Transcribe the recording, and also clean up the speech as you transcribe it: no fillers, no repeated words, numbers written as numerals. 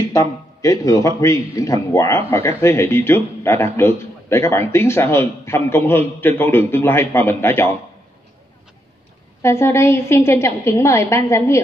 Quyết tâm kế thừa phát huy những thành quả mà các thế hệ đi trước đã đạt được để các bạn tiến xa hơn, thành công hơn trên con đường tương lai mà mình đã chọn. Và sau đây xin trân trọng kính mời ban giám hiệu.